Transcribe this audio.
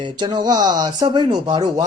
ကျွန်တော်ကစက်ဘီးတို့ဘာတို့ဝါ။